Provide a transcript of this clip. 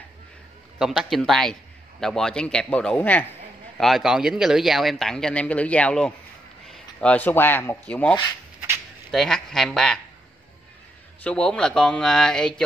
Công tắc trên tay, đầu bò chén kẹp bao đủ ha. Rồi còn dính cái lưỡi dao, em tặng cho anh em cái lưỡi dao luôn. Rồi số 3 1,1 triệu TH23. Số 4 là con Echo.